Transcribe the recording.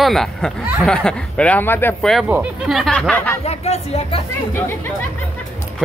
Pero es más después, po. ¿No? Ya casi, ya casi.